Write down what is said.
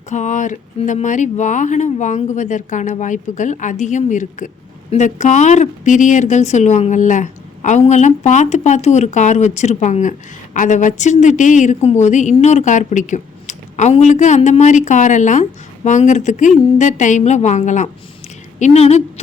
Car இந்த மாதிரி வாகனம் வாங்குவதற்கான வாய்ப்புகள் அதிகம் இருக்குது. இந்த கார் பிரியர்கள் சொல்லுவாங்கள்ல, அவங்கெல்லாம் பார்த்து பார்த்து ஒரு கார் வச்சுருப்பாங்க. அதை வச்சுருந்துட்டே இருக்கும்போது இன்னொரு கார் பிடிக்கும் அவங்களுக்கு. அந்த மாதிரி காரெல்லாம் வாங்கிறதுக்கு இந்த டைமில் வாங்கலாம். இன்னொன்று.